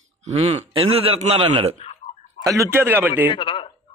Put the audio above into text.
ఎందుకు తిడుతున్నారు అన్నాడు. అది లుచ్చేది కాబట్టి. కదా.